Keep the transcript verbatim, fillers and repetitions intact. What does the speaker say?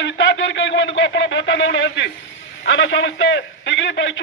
ହିତାଧିକାରୀମାନଙ୍କୁ ଆପଣ ଭତ୍ତା ନେଉନାହାନ୍ତି। ଆମେ ସମସ୍ତେ ଡିଗ୍ରୀ ପାଇଛୁ।